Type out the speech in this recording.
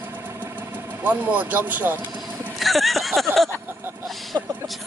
One more jump shot.